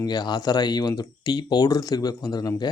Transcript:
ನಮಗೆ ಆ ಥರ ಈ ಒಂದು ಟೀ ಪೌಡ್ರ್ ತೆಗಬೇಕು ಅಂದರೆ ನಮಗೆ.